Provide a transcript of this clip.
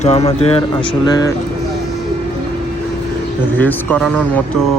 তো আমাদের আসলে রেস করানোর মতো।